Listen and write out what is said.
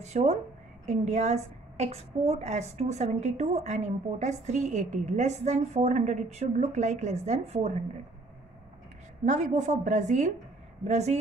Shown India's export as 272 and import as 380. Less than 400, it should look like less than 400. Now we go for Brazil. Brazil.